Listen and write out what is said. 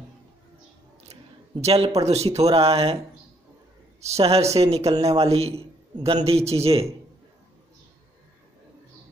जल प्रदूषित हो रहा है। शहर से निकलने वाली गंदी चीज़ें।